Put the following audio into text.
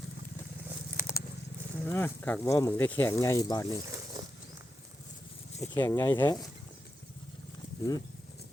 คักบ่มึงได้แข่งใหญ่บาดนี้ ได้แข่งใหญ่แท้ หืม